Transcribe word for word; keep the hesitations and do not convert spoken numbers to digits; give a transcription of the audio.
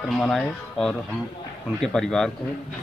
मनाए और हम उनके परिवार को।